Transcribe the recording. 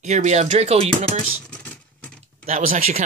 Here we have Draco Universe. That was actually kind